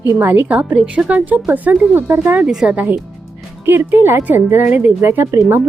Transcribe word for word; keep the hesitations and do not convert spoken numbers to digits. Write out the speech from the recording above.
ही मालिका प्रेक्षकांच्या पसंतीस उतरताना दिसत आहे. कीर्तीला चंदन आणि दिव्याच्या प्रेमाबद्दल.